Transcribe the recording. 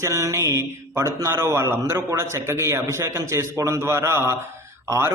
సమస్యల్ని పడుతున్నారో వాళ్ళందరూ కూడా చక్కగా ఈ అభిషేకం చేసుకోవడం ద్వారా.